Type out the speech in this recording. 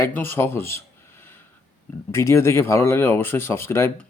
একদম সহজ। ভিডিও দেখে ভালো লাগলে অবশ্যই সাবস্ক্রাইব।